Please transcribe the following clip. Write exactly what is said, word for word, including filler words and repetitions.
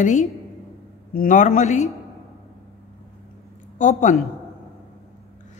यानी normally open.